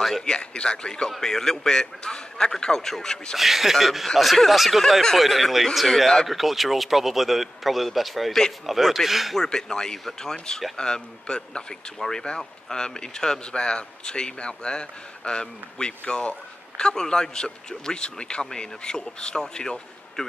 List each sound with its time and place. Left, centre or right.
0.0 s a sound: centre
0.3 s speech: left
1.2 s a man's voice: centre
3.3 s a man's voice: centre
9.4 s a man's voice: centre